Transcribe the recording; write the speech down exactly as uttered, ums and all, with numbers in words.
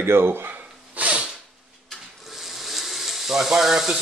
Go. So I fire up this